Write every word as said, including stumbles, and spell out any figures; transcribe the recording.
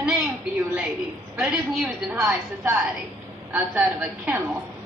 Name for you ladies, but it isn't used in high society, outside of a kennel.